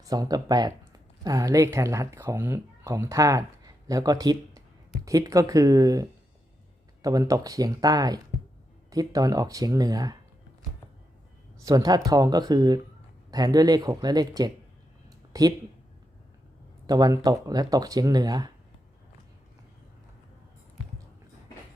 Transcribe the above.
2 กับ 8 เลขแทนรหัสของธาตุแล้วก็ทิศก็คือ ตะวันตกเฉียงใต้ ทิศตะวันออกเฉียงเหนือ ส่วนธาตุทองก็คือแทนด้วยเลข 6 และเลข 7 ทิศ ตะวันตกและตกเฉียงเหนือ